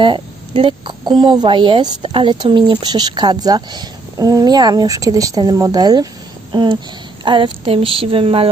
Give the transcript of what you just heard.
Lekko gumowa jest, ale to mi nie przeszkadza. Miałam już kiedyś ten model, ale w tym siwym.